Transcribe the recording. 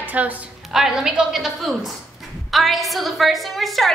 Toast. All right, let me go get the foods. All right, so the first thing we're starting